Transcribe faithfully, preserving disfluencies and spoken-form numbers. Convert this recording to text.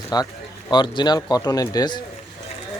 Original কটনের dress.